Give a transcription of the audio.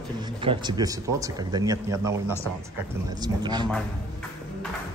Как тебе ситуация, когда нет ни одного иностранца? Как ты на это смотришь? Нормально.